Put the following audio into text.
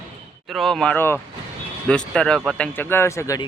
મિત્રો, મારો દોસ્તાર પતંગ ચગાવે છે ઘડી.